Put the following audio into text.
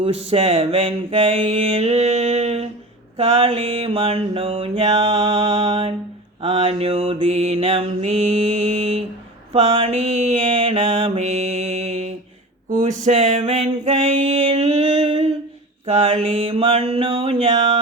കുശവൻ കയ്യിൽ കളിമണ്ണു ഞാൻ, അനുദിനം നീ പണിയണമേ. കുശവൻ കയ്യിൽ കളിമണ്ണു ഞാൻ.